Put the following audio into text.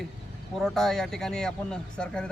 पुरवठा या ठिकाणी आपण सरकारी.